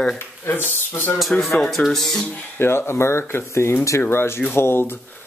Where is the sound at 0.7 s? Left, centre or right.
Left.